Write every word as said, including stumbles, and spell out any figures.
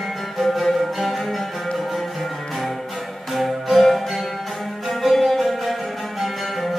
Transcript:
(no speech)